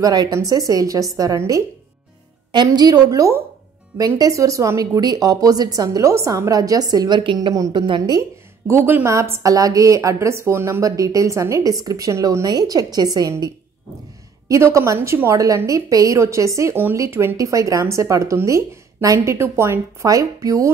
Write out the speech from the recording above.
ఐటమ్సే sale చేస్తారండి. MG రోడ్లో వెంకటేశ్వర స్వామి గుడి ఆపోజిట్ సందులో సామ్రాజ్య సిల్వర్ కింగ్డమ్ ఉంటుందండి. గూగుల్ మ్యాప్స్ అలాగే address, phone number details అన్నీ డిస్క్రిప్షన్లో ఉన్నాయి, చెక్ చేసేయండి. ఇది ఒక మంచి మోడల్ అండి. పెయిర్ వచ్చేసి ఓన్లీ 25 గ్రామ్సే పడుతుంది. 92.5 ప్యూర్.